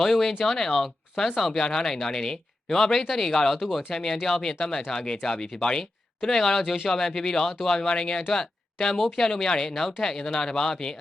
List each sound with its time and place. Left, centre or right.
0.0 s speech: centre
3.5 s speech: centre
3.9 s speech: centre
6.2 s speech: centre